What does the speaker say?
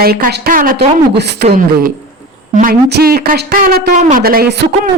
కష్టాలతో ముగుస్తుంది. మంచి కష్టాలతో మొదలై సుఖం.